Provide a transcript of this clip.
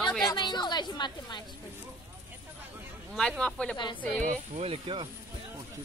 Eu também não gosto de matemática. Mais uma folha pra você. Uma folha aqui, ó.